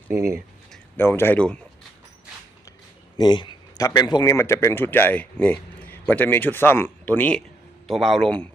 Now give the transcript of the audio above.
นี่นี่เดี๋ยวผมจะให้ดู นี่ ถ้าเป็นพวกนี้มันจะเป็นชุดใหญ่นี่ มันจะมีชุดซ่อมตัวนี้ตัววาล์วลม